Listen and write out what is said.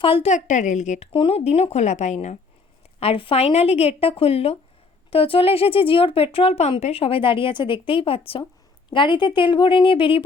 ফালতু একটা রেলগেট, কোনো দিনও খোলা পাই না। আর ফাইনালি গেটটা খুললো। তো চলে এসেছি জিওর পেট্রোল পাম্পে, সবাই দাঁড়িয়ে আছে দেখতেই পাচ্ছ। গাড়িতে তেল ভরে নিয়ে বেরিয়ে।